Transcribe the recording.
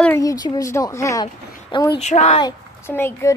YouTubers don't have. And we try to make good.